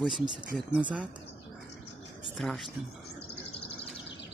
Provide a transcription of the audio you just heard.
80 лет назад, страшным.